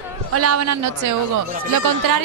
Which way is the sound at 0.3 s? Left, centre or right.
Right.